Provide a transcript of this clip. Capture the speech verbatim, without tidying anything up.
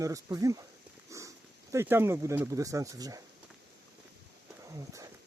Не розповім. Та й темно буде, не буде сенсу вже. От.